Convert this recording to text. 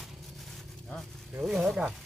Đó, rưỡi hết rồi.